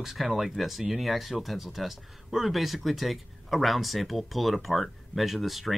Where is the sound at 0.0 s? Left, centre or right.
Centre.